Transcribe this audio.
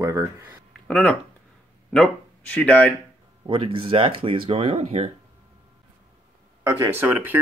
However, I don't know. Nope, she died. What exactly is going on here? Okay, so it appears